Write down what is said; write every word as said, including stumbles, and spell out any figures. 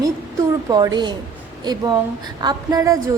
মৃত্যুর পরে। এবং আপনারা।